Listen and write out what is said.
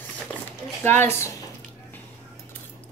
Guys.